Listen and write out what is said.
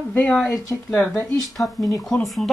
Veya erkeklerde iş tatmini konusunda.